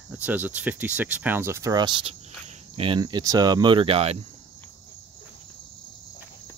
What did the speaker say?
It says it's 56 pounds of thrust, and it's a MotorGuide.